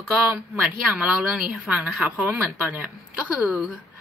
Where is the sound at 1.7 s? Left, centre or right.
Centre.